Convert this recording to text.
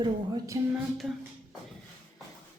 Друга кімната.